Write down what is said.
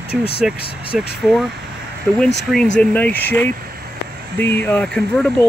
2664. The windscreen's in nice shape. The convertible